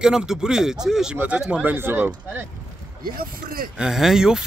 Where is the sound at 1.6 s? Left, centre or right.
Right.